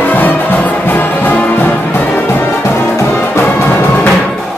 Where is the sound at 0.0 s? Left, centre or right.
Left.